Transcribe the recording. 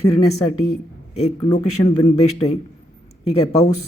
फिरण्यासाठी एक लोकेशन पण बेस्ट आहे. ठीक आहे, पाऊस.